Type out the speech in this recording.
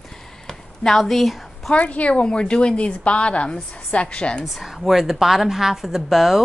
Now the part here when we're doing these bottoms sections where the bottom half of the bow